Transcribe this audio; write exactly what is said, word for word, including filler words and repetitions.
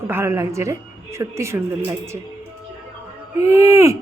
খুব ভালো লাগছে রে, সত্যি সুন্দর লাগছে।